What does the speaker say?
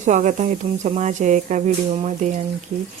स्वागत आहे तुमचं माझ्या एका व्हिडिओमध्ये आणखी.